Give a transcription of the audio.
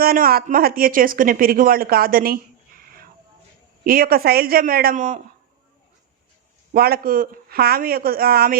ఆత్మహత్య చేసుకునే పిరిగివాళ్ళు కాదని ఈ యొక్క శైలజ మేడము వాళ్ళకు ఆమె.